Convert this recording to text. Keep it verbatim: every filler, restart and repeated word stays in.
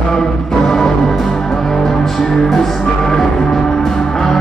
Don't go, I want you to stay.